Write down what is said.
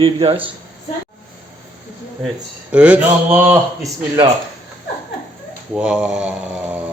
Bir daha aç. Evet. Evet. Ya Allah, Bismillah. Vay.